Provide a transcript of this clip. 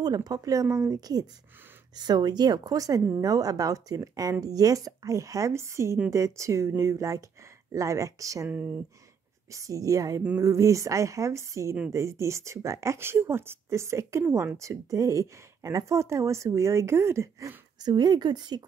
And popular among the kids. So yeah, of course I know about him, and yes, I have seen the two new like live action CGI movies. I have seen these two. I actually watched the second one today, and I thought that was really good. It was a really good sequel.